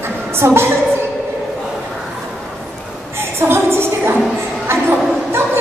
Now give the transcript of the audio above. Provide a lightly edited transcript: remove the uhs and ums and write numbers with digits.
そば打ち、そば打ちしてた。特